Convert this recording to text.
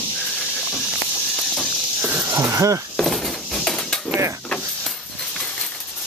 Uh-huh. Yeah.